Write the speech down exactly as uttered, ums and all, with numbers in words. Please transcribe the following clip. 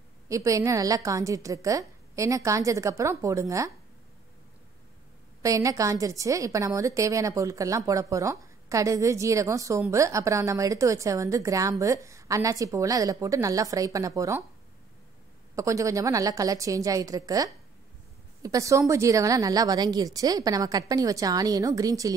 இப்போ எண்ணெய் நல்லா காஞ்சிட்ருக்கு. எண்ணெய் காஞ்சதுக்கப்புறம் போடுங்க. இப்போ எண்ணெய் காஞ்சிருச்சு. இப்போ நம்ம வந்து தேவையான பொருட்கள்லாம் போட போகிறோம். கடுகு, ஜீரகம், சோம்பு, அப்புறம் நம்ம எடுத்து வச்ச வந்து கிராம்பு, அன்னாச்சி பூவெல்லாம் இதில் போட்டு நல்லா ஃப்ரை பண்ண போகிறோம். இப்போ கொஞ்சம் கொஞ்சமாக நல்லா கலர் சேஞ்ச் ஆகிட்டு இருக்கு. இப்போ சோம்பு ஜீரகம்லாம் நல்லா வதங்கிருச்சு. இப்போ நம்ம கட் பண்ணி வச்ச ஆனியனும் க்ரீன் சில்லி.